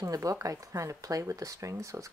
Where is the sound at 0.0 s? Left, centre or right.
Right.